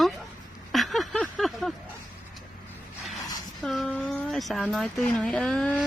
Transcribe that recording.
โอ้ยสาวน้อยตุ้ยน้อยเอ้